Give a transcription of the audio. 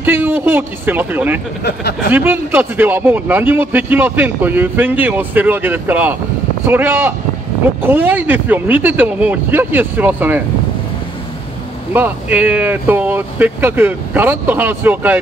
権を放棄してますよね。自分たちではもう何もできませんという宣言をしてるわけですから、そりゃもう怖いですよ。見ててももうヒヤヒヤしてましたね。まあでっかくガラッと話を変え